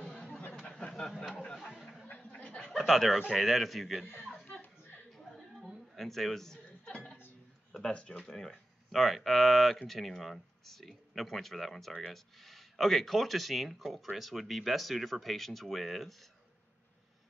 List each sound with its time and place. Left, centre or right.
0.1 s chatter: centre
0.6 s a sound: left
1.3 s speech: left
2.1 s a sound: left
2.6 s chuckle: centre
3.3 s speech: centre
5.9 s a sound: centre; by 7.2 s left
7.8 s speech: left
8.2 s speech: centre
8.9 s speech: centre